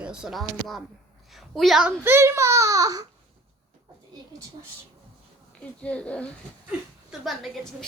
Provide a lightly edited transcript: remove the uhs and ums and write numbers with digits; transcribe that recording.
Anlam. Uyandırma. Hadi iyi geceler. Güzel. Dur ben de geçeyim.